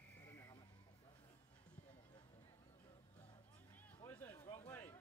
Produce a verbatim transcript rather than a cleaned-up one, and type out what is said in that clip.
I don't know how much it costs that. Poison, wrong way.